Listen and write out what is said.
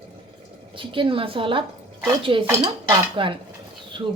Chicken మసాలాతో చేసిన popcorn.